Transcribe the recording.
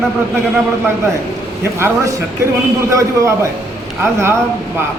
प्रयत्न करण्या पडत लागत आहे. हे फार मोठं शेतकरी म्हणून दुर्दैवाची बाब आहे. आज हा.